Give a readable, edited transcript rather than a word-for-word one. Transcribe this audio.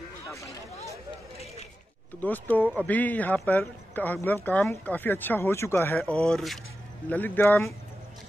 तो दोस्तों अभी यहाँ पर मतलब काम काफ़ी अच्छा हो चुका है और ललित ग्राम।